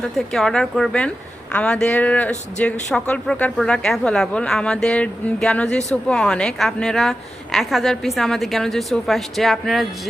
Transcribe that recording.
থেকে অর্ডার করবেন। আমাদের যে সকল প্রকার প্রোডাক্ট অ্যাভেলেবল। আমাদের জ্ঞানজি স্যুপও অনেক, আপনারা 1000 পিস আমাদের জ্ঞানজি স্যুপ আসছে। আপনারা।